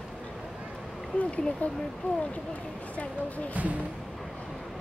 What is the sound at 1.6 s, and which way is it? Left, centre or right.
Speech, left.